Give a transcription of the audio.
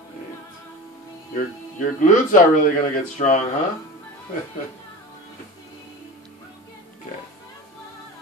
8. Your glutes are really going to get strong, huh? Okay.